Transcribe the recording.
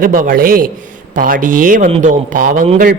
தருபவளே, பாடியே வந்தோம் பாவங்கள்.